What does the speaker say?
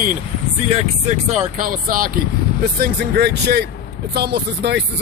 ZX-6R Kawasaki. This thing's in great shape. It's almost as nice as